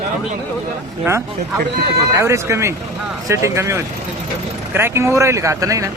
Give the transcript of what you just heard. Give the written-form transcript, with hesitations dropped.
हा, ॲव्हरेज कमी, सेटिंग कमी होती, क्रॅकिंग होऊ राहील का आता? नाही ना?